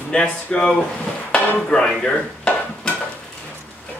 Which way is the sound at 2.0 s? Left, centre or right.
Centre.